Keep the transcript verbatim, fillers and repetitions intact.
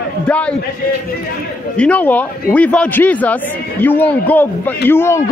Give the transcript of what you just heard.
Die. You know what? Without Jesus, you won't go. You won't go.